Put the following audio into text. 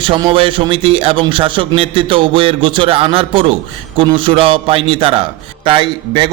সমবায় সমিতি এবং শাসক নেতৃত্ব উভয়ের গোচরে আনার পরও কোনো সুরাহা পায়নি তারা। তাই।